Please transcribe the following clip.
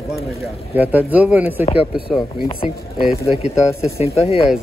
Já. Já tá desovando esse aqui, ó, pessoal. 25, esse daqui tá R$ 60.